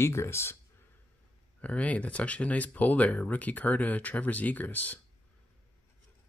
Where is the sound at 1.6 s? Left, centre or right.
Left.